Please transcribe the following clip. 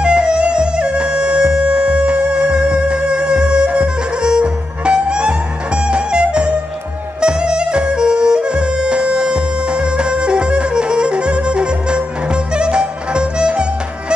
(no speech)